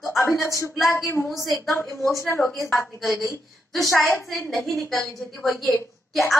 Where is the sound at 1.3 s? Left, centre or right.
Centre.